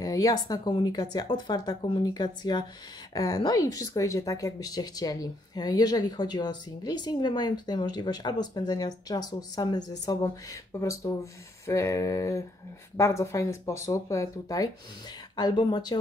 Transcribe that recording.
Jasna komunikacja, otwarta komunikacja, no i wszystko idzie tak, jakbyście chcieli. Jeżeli chodzi o singli, single mają tutaj możliwość albo spędzenia czasu same ze sobą po prostu w bardzo fajny sposób tutaj, albo macie